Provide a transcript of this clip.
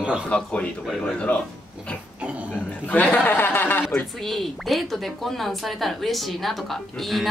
かっこいいとか言われたら。じゃあ次、デートでこんなんされたら嬉しいなとかいい。